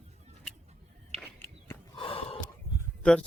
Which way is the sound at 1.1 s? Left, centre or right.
Right.